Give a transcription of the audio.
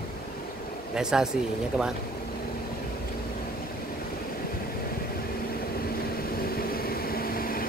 Gái xa xỉ nha các bạn.